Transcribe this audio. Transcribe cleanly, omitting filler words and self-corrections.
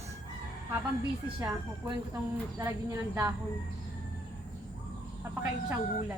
Habang busy siya, kukunin ko itong lalagyan niya ng dahon. Papakain ko siyang gulay.